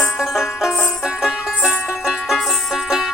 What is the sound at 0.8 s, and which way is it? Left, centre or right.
Music, centre.